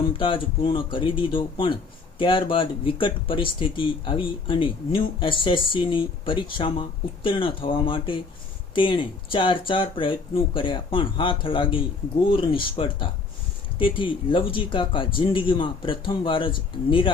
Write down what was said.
રમતા જ પૂર્ણ કરી દીધો. પણ ત્યારબાદ વિકટ પરિસ્થિતિ આવી અને ન્યૂ એસએસસીની પરીક્ષામાં ઉત્તીર્ણ થવા માટે તેણે ચાર ચાર પ્રયત્નો કર્યા, પણ હાથ લાગી ઘોર નિષ્ફળતા. તેથી લવજી કાકા જિંદગીમાં પ્રથમવાર જ નિરાશ.